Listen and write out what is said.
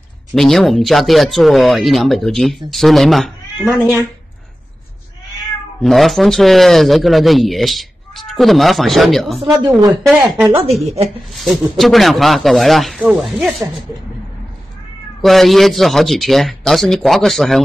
每年我们家都要做一两百多斤，收来嘛。妈的呀！那风吹这个那个叶，过得麻烦香料。是那的味，那的叶。就过两块，搞完了。搞完了。过叶子好几天，到时你刮个时候。